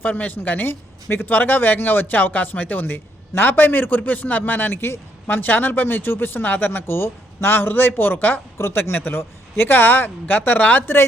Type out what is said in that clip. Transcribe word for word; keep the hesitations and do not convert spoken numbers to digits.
Information కానీ మీకు త్వరగా వేగంగా వచ్చే అవకాశం అయితే ఉంది. నాపై మీరు కురిపిస్తున్న అభిమానానికి, మన ఛానల్పై మీరు చూపిస్తున్న ఆదరణకు నా హృదయపూర్వక కృతజ్ఞతలు. ఇక గత రాత్రి.